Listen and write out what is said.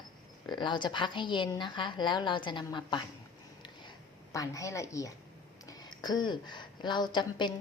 เราจะพักให้เย็นนะคะ แล้วเราจะนำมาปั่นให้ละเอียด คือเราจำเป็น